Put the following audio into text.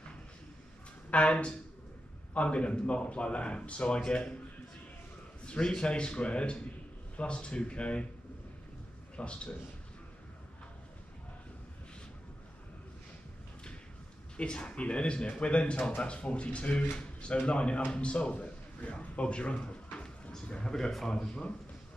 And I'm going to multiply that out. So I get 3k squared plus 2k plus 2. It's happy then, isn't it? We're then told that's 42, so line it up and solve it. Yeah. Bob's your uncle. Let's go. Have a go at 5 as well.